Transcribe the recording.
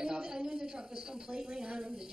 I knew the truck was completely on him.